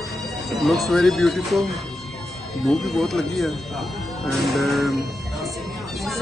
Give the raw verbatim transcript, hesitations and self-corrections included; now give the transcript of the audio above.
Looks very beautiful. भूख भी बहुत लगी है and.